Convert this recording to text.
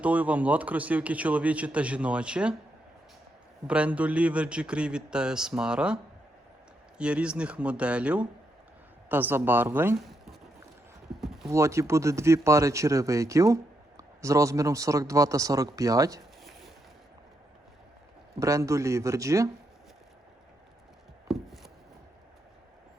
Презентую вам лот кросівки чоловічі та жіночі бренду Livergy, Crivit та Esmara. Є різних моделів та забарвлень. В лоті буде дві пари черевиків з розміром 42 та 45 бренду Livergy.